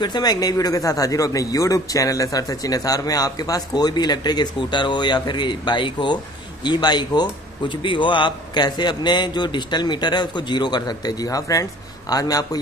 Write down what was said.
फिर से मैं एक नई वीडियो के साथ हाजिर हूँ अपने YouTube channel SR Sachin SR में। आपके पास कोई भी इलेक्ट्रिक स्कूटर हो या फिर बाइक हो, ई बाइक हो, कुछ भी हो, आप कैसे अपने जो डिजिटल मीटर है उसको जीरो कर सकते हैं। जी हाँ फ्रेंड्स, आज मैं आपको